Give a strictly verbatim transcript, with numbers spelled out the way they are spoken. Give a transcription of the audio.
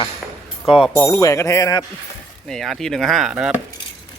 ก็ปอกลูกแหวนก็แท้นะครับ นี่ อาร์ ที หนึ่งห้านะครับ